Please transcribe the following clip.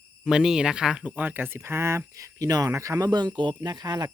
มื้อนี้นะคะ ลูกอ๊อดกะสิพาพี่น้องนะคะ มาเบิ่งกบนะคะ แล้ว